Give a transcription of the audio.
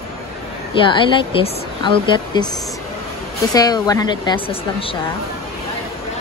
Yeah, I like this. I will get this. Kasi 100 pesos lang siya.